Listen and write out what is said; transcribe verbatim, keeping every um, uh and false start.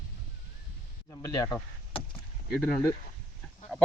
ചെമ്പല്ലി കേട്ടോ ഇട്ടിട്ടുണ്ട്.